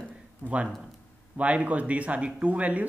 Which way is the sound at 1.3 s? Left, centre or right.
Right.